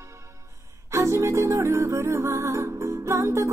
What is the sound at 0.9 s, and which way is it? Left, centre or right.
Music, right.